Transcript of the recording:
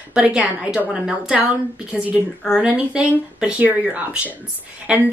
But again, I don't want to melt down because you didn't earn anything, but here are your options. And